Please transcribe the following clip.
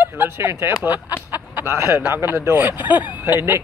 He lives here in Tampa. Knock on the door. Hey, Nick.